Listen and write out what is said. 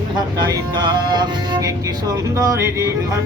হাতাইতাম, কি সুন্দর দিন।